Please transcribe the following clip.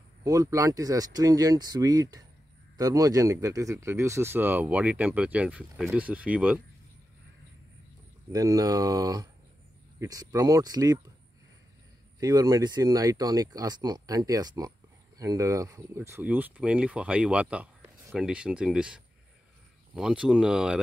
Whole plant is astringent, sweet, thermogenic, that is, it reduces body temperature and reduces fever. Then it promotes sleep, fever medicine, eye tonic, asthma, anti-asthma, and it's used mainly for high vata conditions in this monsoon.